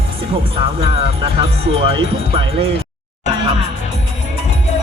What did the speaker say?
16 สาวงามนะครับ สวยทุกหมายเลขนะครับ ค่ะ